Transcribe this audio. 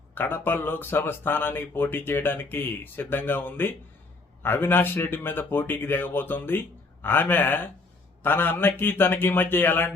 కడప లోక్సభ స్థానానికి పోటీ చేయడానికి సిద్ధంగా ఉంది. అవినాష్ రెడ్డి మీద పోటీకి దిగబోతుంది. ఆమె తన అన్నకి తనకి మధ్య ఎలాంటి